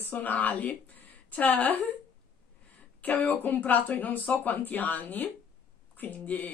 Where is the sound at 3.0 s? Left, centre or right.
Left.